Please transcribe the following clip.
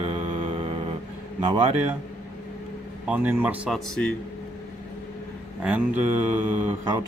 Navaria on Inmarsat C, and how to